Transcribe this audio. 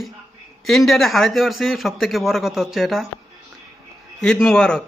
ইন্ডিয়াতে হারাইতে পারছি, সব থেকে বড় কথা হচ্ছে এটা। ঈদ মুবারক।